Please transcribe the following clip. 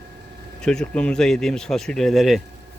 Çocukluğumuzda yediğimiz fasulyeleri.